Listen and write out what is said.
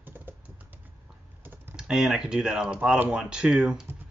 And I could do that on the bottom one too.